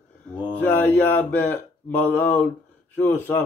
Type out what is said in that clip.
זה היה במלון שהוא.